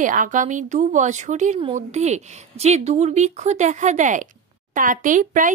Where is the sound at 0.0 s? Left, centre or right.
Right.